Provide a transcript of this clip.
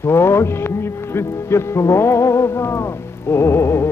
Toś mi wszystkie słowa.